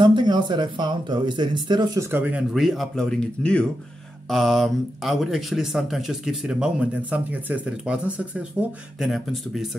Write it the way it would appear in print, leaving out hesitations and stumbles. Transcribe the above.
Something else that I found though is that instead of just going and re-uploading it new, I would actually sometimes just give it a moment, and something that says that it wasn't successful then happens to be successful.